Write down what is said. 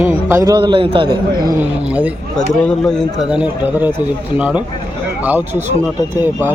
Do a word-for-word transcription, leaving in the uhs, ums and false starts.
పది రోజుల్లో ఇంత అది అది పది రోజుల్లో ఇంత అని బ్రదర్ అయితే చెప్తున్నాడు. ఆవు చూసుకున్నట్టయితే బాగా.